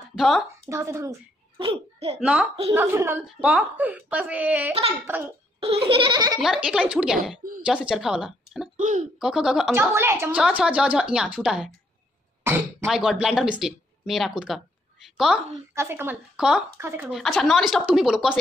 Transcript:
ध। ध से धनुष। न। न से नल। प। प से पतंग। पतंग। यार एक लाइन छूट गया है, च से चरखा वाला है ना। क ख ग घ अंग। च बोले चम्मच। च छ ज झ यहाँ छूटा है। My God, blunder mistake मेरा खुद का। क। क से कमल। ख। ख से खरगोश। अच्छा नॉन स्टॉप तुम ही बोलो। क से।